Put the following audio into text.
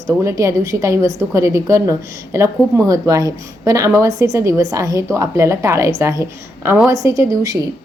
उलट या दिवशी काही वस्तू खरेदी करणं याला खूप महत्त्व आहे. पण अमावास्येचा दिवस आहे तो आपल्याला टाळायचा आहे. अमावास्येच्या दिवशी.